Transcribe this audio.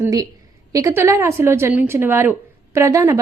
ఇక తులారాశిలో జన్మించిన వారు ప్రధాన.